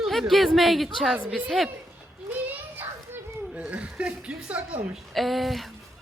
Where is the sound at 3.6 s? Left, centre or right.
Right.